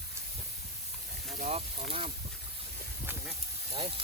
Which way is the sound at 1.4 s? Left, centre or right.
Right.